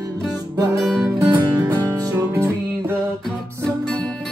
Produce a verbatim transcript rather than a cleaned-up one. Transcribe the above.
Why? So between the cups of coffee.